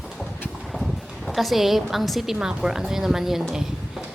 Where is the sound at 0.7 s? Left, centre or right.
Centre.